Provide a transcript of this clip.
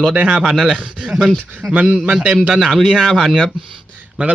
ลดได้5,000นั่นแหละ มันเต็มสนามอยู่ที่5,000ครับ มันก็